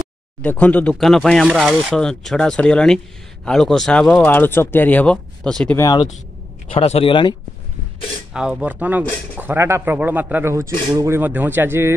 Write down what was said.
ଦେଖନ୍ତୁ, ଦୋକାନ ପାଇଁ ଆମର ଆଳୁ ଛଡ଼ା ସରିଗଲାଣି। ଆଳୁ କଷା ହେବ, ଆଳୁ ଚପ୍ ତିଆରି ହେବ, ତ ସେଥିପାଇଁ ଆଳୁ ଛଡ଼ା ସରିଗଲାଣି। ଆଉ ବର୍ତ୍ତମାନ ଖରାଟା ପ୍ରବଳ ମାତ୍ରାରେ ହେଉଛି, ଗୁଳୁଗୁଳି ମଧ୍ୟ ହେଉଛି ଆଜି।